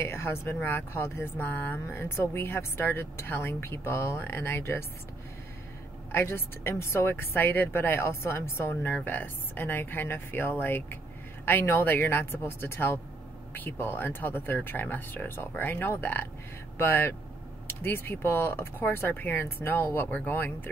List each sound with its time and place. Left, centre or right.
0.0 s speech: left
6.1 s speech: left